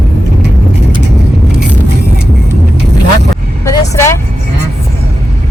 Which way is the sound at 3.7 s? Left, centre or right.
Centre.